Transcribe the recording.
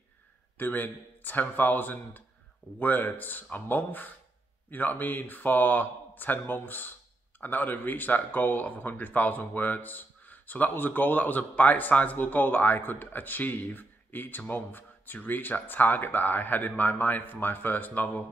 doing 10,000 words a month, you know what I mean, for 10 months, and that would have reached that goal of 100,000 words. So that was a goal, that was a bite-sizable goal that I could achieve each month to reach that target that I had in my mind for my first novel.